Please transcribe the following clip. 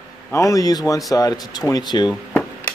I only use one side, it's a 22.